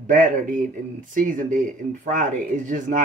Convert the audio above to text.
Battered it and seasoned it and fried it. It's just not.